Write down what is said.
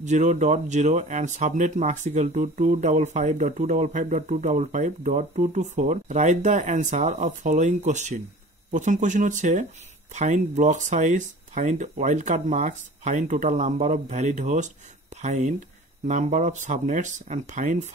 0.0 and subnet mask equal to 255.255.255.224. Write the answer of following question. প্রথম question হচ্ছে find block size, find wildcard mask, find total number of valid host, find number of subnets and find